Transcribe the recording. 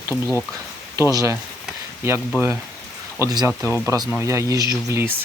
Мотоблок теж, якби от взяти образно, я їжджу в ліс.